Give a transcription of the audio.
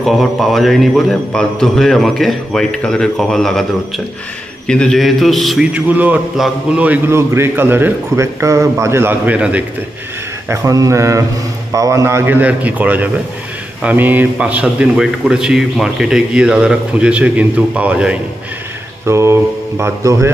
Cover পাওয়া যায়নি বলে বাধ্য হয়ে আমাকে হোয়াইট কালারের কভার লাগাতে হচ্ছে। কিন্তু যেহেতু সুইচগুলো আর প্লাগগুলো এগুলো গ্রে কালারের, খুব একটা বাজে লাগবে না দেখতে। এখন পাওয়া না গেলে আর কি করা যাবে। আমি 5-7 দিন ওয়েট করেছি, মার্কেটে গিয়ে দাদারা খুঁজেছে কিন্তু পাওয়া যায়নি। তো বাধ্য হয়ে।